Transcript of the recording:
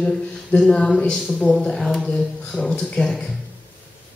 De naam is verbonden aan de Grote Kerk.